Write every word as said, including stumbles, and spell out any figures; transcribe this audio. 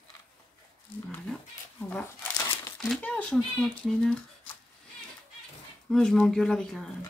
Voilà, on va... Dégage, enfant, tu m'énerves. Moi, je m'engueule avec la...